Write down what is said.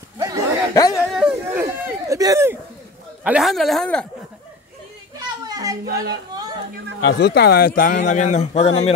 ¡Ey, ey, ey! ¡Ey! ¡Viene! Alejandra, Alejandra. Asustada están viendo, porque no mira.